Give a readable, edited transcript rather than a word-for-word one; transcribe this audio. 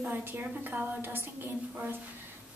By Tierra Mikalo, Dustin Gainforth,